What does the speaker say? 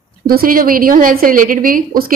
दूसरी जो वीडियो है इससे रिलेटेड भी उसके।